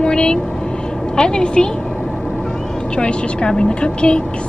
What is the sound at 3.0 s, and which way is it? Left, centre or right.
Speech, left.